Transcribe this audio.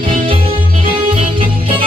(no speech)